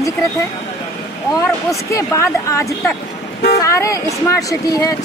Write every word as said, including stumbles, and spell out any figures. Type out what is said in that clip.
पंजीकृत है और उसके बाद आज तक सारे स्मार्ट सिटी है।